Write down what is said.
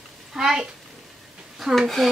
はい、完成。